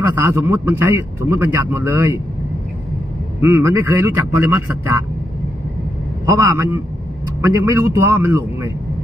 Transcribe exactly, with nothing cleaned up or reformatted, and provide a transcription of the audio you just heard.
ภาษาสมมุติมันใช้สมมุติบัญญัติหมดเลย อืมมันไม่เคยรู้จักปรมัตถสัจจะ เพราะว่ามัน มันยังไม่รู้ตัวว่ามันหลงไง